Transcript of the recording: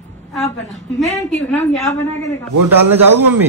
आप बनाओ, मैं नहीं बनाऊंगी, आप बना के दिखाओ। वोट डालने जाओगे मम्मी?